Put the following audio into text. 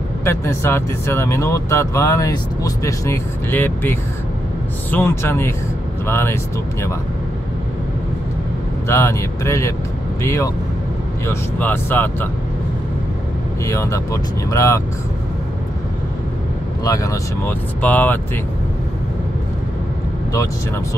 15 sati 7 minuta, 12 uspješnih, lijepih, sunčanih 12 stupnjeva. Dan je prelijep bio, još 2 sata i onda počinje mrak. Lagano ćemo otići spavati. Doći će nam sutra.